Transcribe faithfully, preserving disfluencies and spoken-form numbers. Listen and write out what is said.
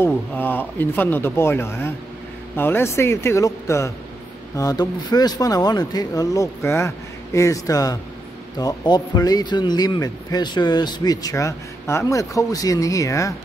Uh, in front of the boiler. Eh? Now let's say take a look. The, uh, the first one I want to take a look at is the, the operating limit pressure switch. Uh. Now I'm going to close in here.